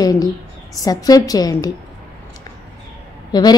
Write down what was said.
చేయండి, సబ్స్క్రైబ్ చేయండి. ఎవరైనా.